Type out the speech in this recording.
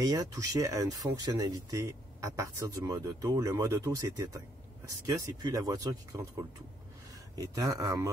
Ayant touché à une fonctionnalité à partir du mode auto, le mode auto s'est éteint parce que c'est plus la voiture qui contrôle tout. Étant en